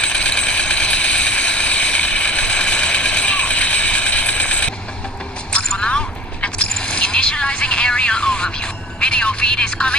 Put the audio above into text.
But for now, let's initializing aerial overview. Video feed is coming.